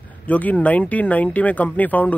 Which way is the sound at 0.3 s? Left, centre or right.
Left.